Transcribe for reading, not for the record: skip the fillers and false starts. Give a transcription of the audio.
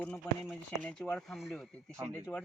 पूर्णपणे म्हणजे शेंड्यांची वाढ थांबली होती, ती शेंड्याची वाढ.